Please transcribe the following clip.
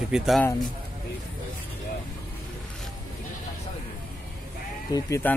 Bibitan. Bibitan.